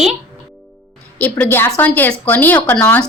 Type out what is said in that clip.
ఇప్పుడు gas on చేసుకొని ఒక నాన్